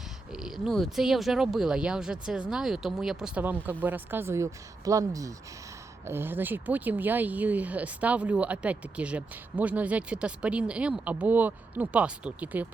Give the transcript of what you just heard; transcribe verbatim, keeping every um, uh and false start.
Е, Ну, це я вже робила, я вже це знаю, тому я просто вам как бы розказую план дій. Е, Значить, потім я її ставлю, опять-таки же, можна взяти фітоспорін М або, ну, пасту, тільки.